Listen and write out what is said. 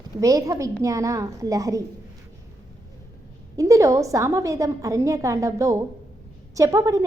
వేద విజ్ఞాన లహరి. ఇందులో సామవేదం అరణ్యకాండంలో చెప్పబడిన.